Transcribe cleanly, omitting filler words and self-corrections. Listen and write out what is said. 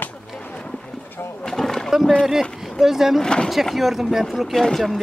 Beri özlem çekiyordum ben puluk yayacağım diye.